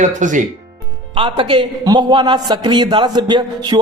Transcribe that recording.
થશે. આ તકે મહુવાના સક્રિય ધારાસભ્ય.